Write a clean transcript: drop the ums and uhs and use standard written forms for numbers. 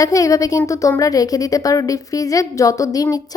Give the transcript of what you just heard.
দেখো এইভাবে কিন্তু তোমরা রেখে দিতে পারো ডিপ ফ্রিজে, যতদিন ইচ্ছা।